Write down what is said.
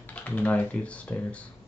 United States.